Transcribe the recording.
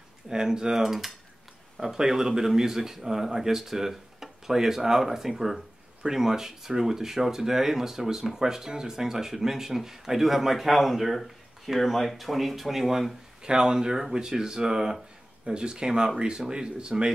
And I'll play a little bit of music, I guess, to play us out. I think we're pretty much through with the show today, unless there was some questions or things I should mention. I do have my calendar here, my 2021 calendar, which is just came out recently. It's amazing.